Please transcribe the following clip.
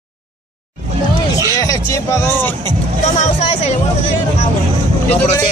Sí, chipa, dos. Toma, usa ese, le voy a poner agua. No, pero.